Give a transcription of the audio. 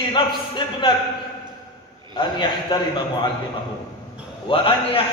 نفس ابنك أن يحترم معلمه وأن.